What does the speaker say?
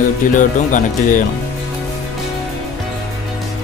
നെഗറ്റീവിലോട്ടും connect ചെയ്യണം.